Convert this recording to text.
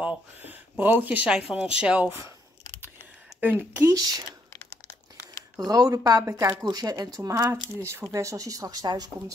Broodjes zijn van onszelf. Een quiche. Rode paprika, courgette en tomaten. Dit is voor best als hij straks thuis komt.